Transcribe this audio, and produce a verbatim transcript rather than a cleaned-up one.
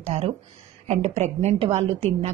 అంటారు. And pregnant వాళ్ళు తిన్నా.